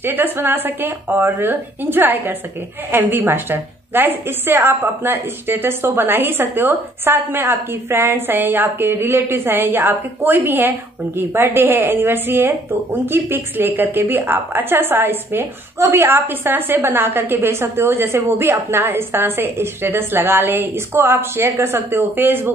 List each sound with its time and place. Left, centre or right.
0.0 s a woman's voice: right